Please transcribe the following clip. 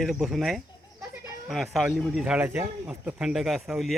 इथं बसून आहे सावलीमध्ये झाडाच्या, मस्त थंडगार सावली.